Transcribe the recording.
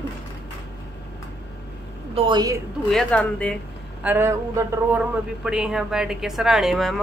धुए जांदे। अर उड़ै ड्रॉअर में भी पड़े हैं बेड के सराहने में।